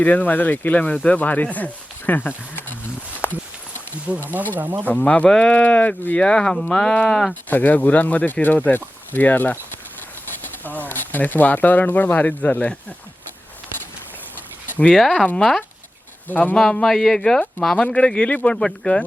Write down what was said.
Experience माझ्या लेकीला मिळतोय भारी. बघ हमा, बघ हमा बघ. हम्मा बघ विया, हम्मा. सगळ्या गुरांमध्ये फिरवत आहेत वियाला आणि वातावरण पण भारीच झालंय. विया, हम्मा हम्मा हम्मा, ये ग. मामांकडे गेली पण पटकन.